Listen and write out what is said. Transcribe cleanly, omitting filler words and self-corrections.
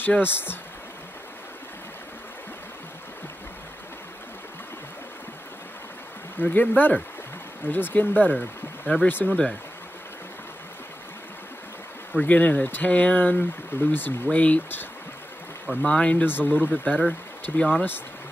Just, we're getting better. We're just getting better every single day. We're getting a tan, losing weight. Our mind is a little bit better, to be honest.